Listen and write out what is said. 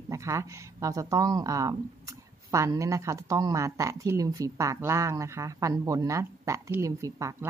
นะคะ เราจะต้อง ฟันเนี่ยนะคะจะต้องมาแตะที่ริมฝีปากล่างนะคะ ฟันบนนะแตะที่ริมฝีปาก